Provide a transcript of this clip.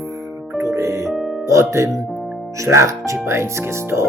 który po tym szlachcie pańskie 100.